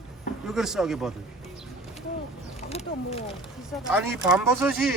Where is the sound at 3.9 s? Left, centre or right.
Centre.